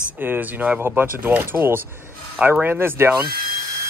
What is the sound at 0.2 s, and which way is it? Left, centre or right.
Speech, right.